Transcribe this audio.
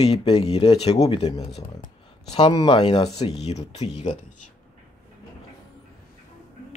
2 빼기 1의 제곱이 되면서 3 마이너스 2 루트 2가 되지.